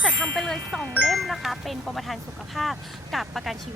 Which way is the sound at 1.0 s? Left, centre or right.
Centre.